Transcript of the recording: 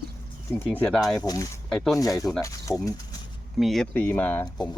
จริง ๆ เสียดายผมไอ้ต้นใหญ่สุดอะผม มี FC มาผม